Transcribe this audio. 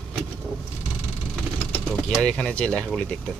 তো গিয়ার এখানে যে লেখাগুলি দেখতে